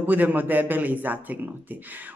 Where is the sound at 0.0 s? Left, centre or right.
Right.